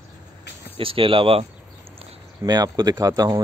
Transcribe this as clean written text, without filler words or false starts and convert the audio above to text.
इसके अलावा मैं आपको दिखाता हूँ।